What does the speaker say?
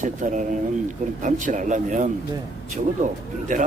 센터라는 그런 단체를 하려면 네. 적어도 군대라.